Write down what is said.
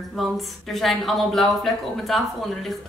Want er zijn allemaal blauwe vlekken op mijn tafel en er ligt